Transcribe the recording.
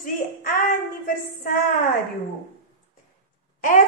De aniversário.